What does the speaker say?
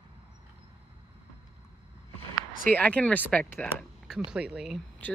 See, I can respect that completely.